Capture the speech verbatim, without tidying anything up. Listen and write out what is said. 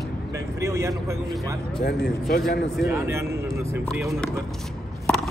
En frío ya no juega uno igual. Ya ni el sol ya no sirve. Ya, ya no, nos enfría uno el cuerpo.